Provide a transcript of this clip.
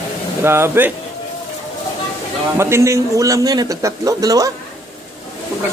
Grabe. Matinding ulam ngayon, eh. Tagtatlo, dalawa.